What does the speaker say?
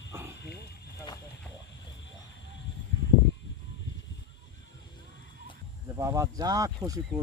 যে বাবা যা খুশি।